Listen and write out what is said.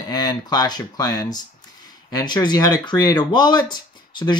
and Clash of Clans. And it shows you how to create a wallet. So there's